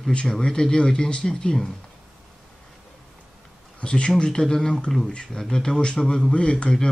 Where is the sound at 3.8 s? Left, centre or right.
Centre.